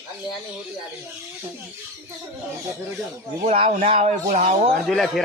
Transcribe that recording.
વિપુલ આવું ના આવે, વિપુલ આવો. લે.